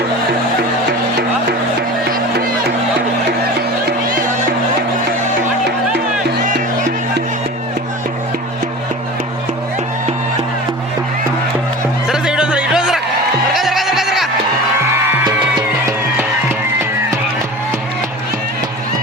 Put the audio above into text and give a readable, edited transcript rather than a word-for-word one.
सरक, इकडं सरक, इकडं सरक. सरका, सरका, सरका, सरका.